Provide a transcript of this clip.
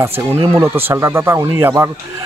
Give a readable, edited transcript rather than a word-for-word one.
আছে, উনি মূলত শেল্টারদাতা, উনি আবার।